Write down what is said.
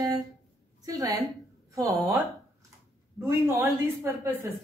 Children, for doing all these purposes,